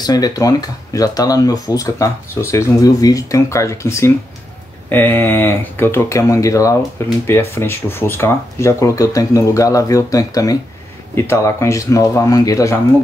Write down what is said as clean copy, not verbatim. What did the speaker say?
Eletrônica, já tá lá no meu Fusca, tá? Se vocês não viram o vídeo, tem um card aqui em cima. Que eu troquei a mangueira lá, eu limpei a frente do Fusca lá. Já coloquei o tanque no lugar, lavei o tanque também. E tá lá com a nova mangueira já no lugar.